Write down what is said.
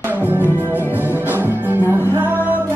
Now how